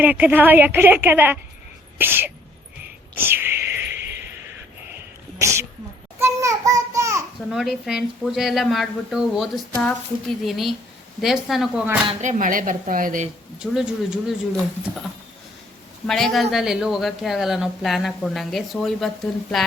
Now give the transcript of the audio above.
ఎక్కదా ఎక్కడెక్కదా. So ನೋಡಿ friends, ಪೂಜೆ ಎಲ್ಲ ಮಾಡಿಬಿಟ್ಟು ಓದಿಸ್ತಾ ಕೂತಿದ್ದೀನಿ. ದೇವಸ್ಥಾನಕ್ಕೆ ಹೋಗೋಣ ಅಂದರೆ ಮಳೆ ಬರ್ತಾ ಇದೆ, ಜುಳು ಜುಳು ಜುಳು ಜುಳು ಅಂತ. ಮಳೆಗಾಲದಲ್ಲಿ ಎಲ್ಲೂ ಹೋಗೋಕ್ಕೆ ಆಗಲ್ಲ ನಾವು ಪ್ಲ್ಯಾನ್ ಹಾಕ್ಕೊಂಡಂಗೆ. ಸೊ ಇವತ್ತಿನ ಪ್ಲ್ಯಾನ್.